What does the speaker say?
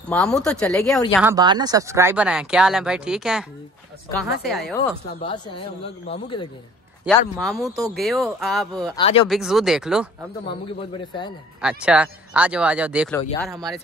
मामू तो चले गए और यहाँ बाहर ना सब्सक्राइबर आए। क्या हाल है भाई, ठीक है? कहाँ से आए हो? इस्लामाबाद से आए हम लोग, मामू के लगे हैं। यार मामू तो गए हो आप, आ जाओ बिग जू देख लो। हम तो मामू के बहुत बड़े फैन हैं। अच्छा आ जाओ आ जाओ देख लो यार हमारे।